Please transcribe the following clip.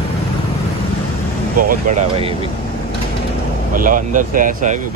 बहुत बड़ा है भाई ये भी, मतलब अंदर से ऐसा है कि।